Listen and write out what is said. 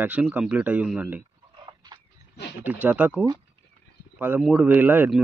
Vaccine complete అయ్యి ఉందండి. వీటి జతకు 13,800.